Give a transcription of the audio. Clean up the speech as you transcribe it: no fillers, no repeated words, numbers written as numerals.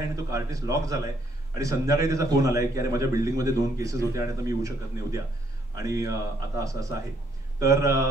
आणि तो artist lock झालाय आणि संध्याकाळी त्याचा फोन आलाय की अरे, माझ्या बिल्डिंगमध्ये दोन केसेस होते आणि आता मी येऊ शकत नाही उद्या आणि आता असं असं आहे. तर.